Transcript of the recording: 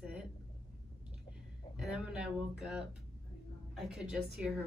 It. And then when I woke up, I could just hear her.